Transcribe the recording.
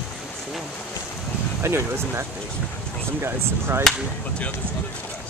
See him. I knew he wasn't that big. Some guys surprise you. But the other.